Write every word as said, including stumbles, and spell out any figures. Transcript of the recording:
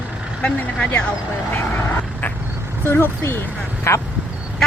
แป๊บนึงนะคะ เดี๋ยวเอาเบอร์แม่ให้ อ่ะ ศูนย์หกสี่ค่ะ ครับ